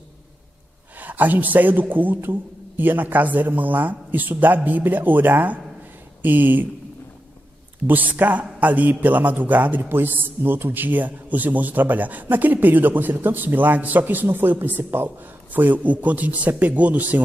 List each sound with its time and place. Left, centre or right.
0.9 s a man's voice: right
7.8 s a man's voice: right